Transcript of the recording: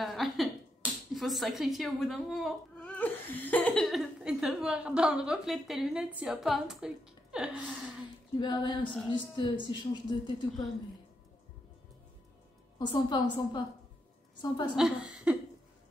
Il faut se sacrifier au bout d'un moment. J'essaie de voir dans le reflet de tes lunettes s'il n'y a pas un truc. Tu verras rien, c'est juste si je change de tête ou pas, mais... On sent pas, on sent pas. On sent pas, sent pas.